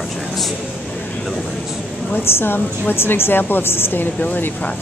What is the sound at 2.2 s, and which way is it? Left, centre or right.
A woman's voice, left.